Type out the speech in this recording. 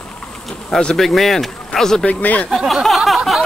How's the big man? How's the big man?